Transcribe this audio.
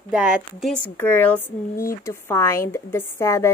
That these girls need to find the 7